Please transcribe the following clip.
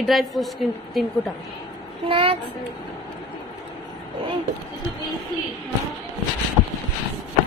Dry fruits తినుకుంటా. Next.